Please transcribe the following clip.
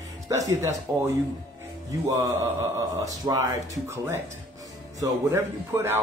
Especially if that's all you strive to collect. So whatever you put out.